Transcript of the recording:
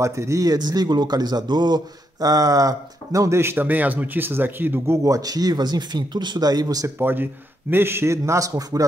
Bateria, desliga o localizador, não deixe também as notícias aqui do Google ativas, enfim, tudo isso daí você pode mexer nas configurações.